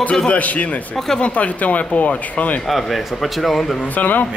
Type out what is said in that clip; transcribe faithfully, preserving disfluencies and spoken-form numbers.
Tudo da China isso aqui. Qual que é a vantagem de ter um Apple Watch? Fala aí. Ah, velho, só pra tirar onda mesmo. Sério mesmo?